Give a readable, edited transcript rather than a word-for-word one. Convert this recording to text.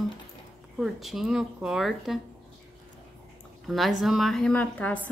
Curtinho, corta. Nós vamos arrematar.